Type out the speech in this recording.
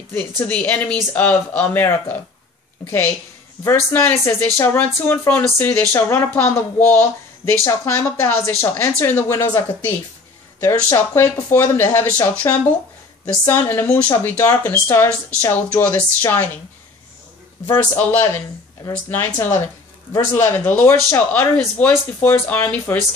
To the enemies of America. Okay. Verse 9, it says, they shall run to and fro in the city. They shall run upon the wall. They shall climb up the house. They shall enter in the windows like a thief. The earth shall quake before them. The heavens shall tremble. The sun and the moon shall be dark, and the stars shall withdraw their shining. Verse 11, verse 9 to 11. Verse 11, the Lord shall utter his voice before his army, for his